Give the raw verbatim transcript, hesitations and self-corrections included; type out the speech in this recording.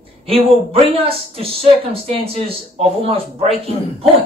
He will bring us to circumstances of almost breaking point.